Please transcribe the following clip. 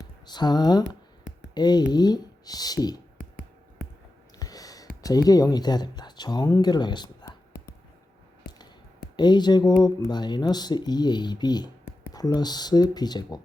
4ac. 자, 이게 0이 돼야 됩니다. 전개를 하겠습니다. A제곱 마이너스 2ab 플러스 b제곱.